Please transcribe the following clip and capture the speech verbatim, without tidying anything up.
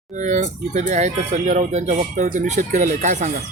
इथे जे आहे ते संजय राऊत यांच्या वक्तव्याचा निषेध केलेला आहे, काय सांगा?